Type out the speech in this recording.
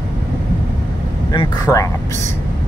And crops.